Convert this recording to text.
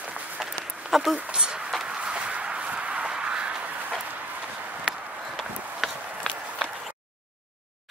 My boots.